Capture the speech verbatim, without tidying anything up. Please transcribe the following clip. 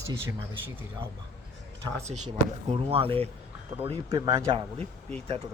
Station မှာပဲရှိသေးတယ်အောက်မှာထား station မှာပဲအကုန်လုံးကလည်းတော်တော်လေးပင်ပန်းကြတာပေါ့လေ။ပရိသတ်တော်